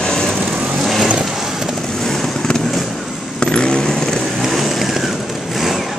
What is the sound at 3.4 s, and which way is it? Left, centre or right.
Vehicle, left.